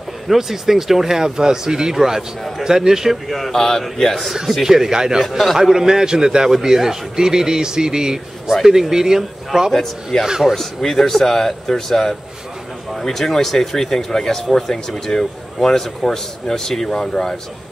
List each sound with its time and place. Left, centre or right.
0.3 s speech: centre
3.3 s speech: centre
3.5 s speech: centre
4.6 s a man's voice: centre
9.7 s speech: centre